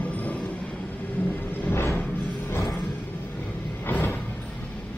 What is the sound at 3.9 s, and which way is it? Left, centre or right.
Vehicle, left.